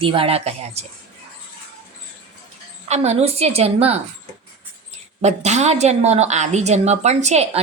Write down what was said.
બુદ્ધિવાળા કહ્યા છે. આ મનુષ્ય જન્મ બધા જન્મોનો આદિ જન્મ પણ છે.